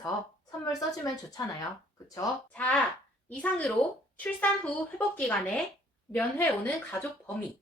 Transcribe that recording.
선물 써주면 좋잖아요. 그쵸? 자, 이상으로 출산 후 회복기간에 면회 오는 가족 범위.